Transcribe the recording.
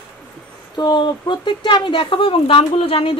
তো প্রত্যেকটা আমি দেখাবো এবং দামগুলো জানিয়ে।